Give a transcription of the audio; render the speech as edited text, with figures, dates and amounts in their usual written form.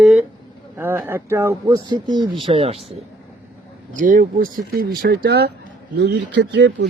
একটা উপস্থিতি বিষয় আসছে, যে উপস্থিতি বিষয়টা নবীর ক্ষেত্রে।